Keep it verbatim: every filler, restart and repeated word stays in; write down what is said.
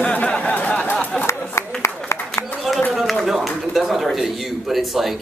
No, no, no, no, no, no, no. That's not directed at you, but it's like.